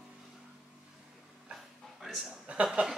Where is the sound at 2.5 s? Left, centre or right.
Right.